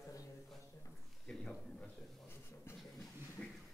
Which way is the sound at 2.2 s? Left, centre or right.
Left.